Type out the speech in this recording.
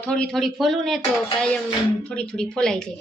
થોડી થોડી ફોલું ને તો કાયમ થોડી થોડી ફોલાઈ જાય.